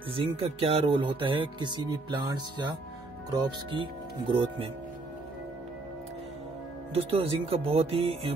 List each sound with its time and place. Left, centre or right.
0.1 s speech: right
6.9 s speech: right